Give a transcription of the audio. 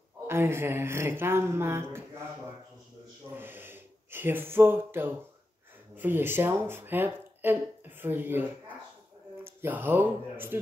Eigen reclame maakt. Je foto voor jezelf hebt en voor je home.